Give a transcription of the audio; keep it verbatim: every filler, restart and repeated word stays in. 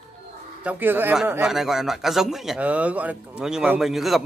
Trong kia các em loại, loại này gọi là loại cá giống ấy nhỉ. Ờ, gọi là nhưng mà mình cứ gặp.